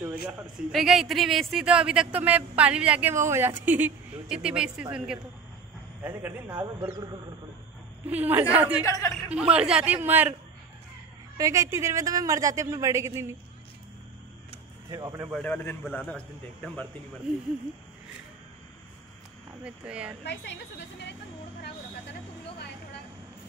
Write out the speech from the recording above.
मैं कहा इतनी बेइज्जती तो अभी तक तो मैं पानी में जाके वो हो जाती, इतनी बेइज्जती सुन के तो ऐसे कर दी नाक में गड़गड़ गड़गड़ मर जाती, मर जाती, मर। मैं कहा इतनी देर में तो मैं मर जाती अपने बर्थडे के दिन ही। अपने बर्थडे वाले दिन बुलाना, उस दिन देखते हैं मरती नहीं मरती। अबे तो यार भाई सही में सुबह से मेरा इतना मूड खराब हो रखा था ना, तुम लोग आए थोड़ा।